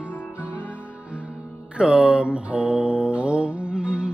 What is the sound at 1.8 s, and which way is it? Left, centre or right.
Music, right.